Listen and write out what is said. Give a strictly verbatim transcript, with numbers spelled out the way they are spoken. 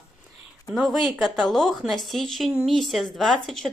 Новий каталог на січень місяць.